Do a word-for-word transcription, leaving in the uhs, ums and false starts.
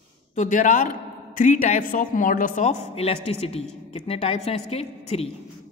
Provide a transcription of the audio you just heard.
तो there are three types of modulus of elasticity. कितने types हैं इसके? थ्री।